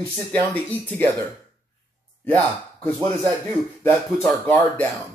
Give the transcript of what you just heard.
We sit down to eat together. Yeah, because what does that do? That puts our guard down.